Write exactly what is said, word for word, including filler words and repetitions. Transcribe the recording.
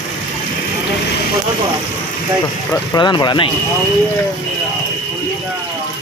ପ୍ରଧାନପଡ଼ା ନାଇଁ?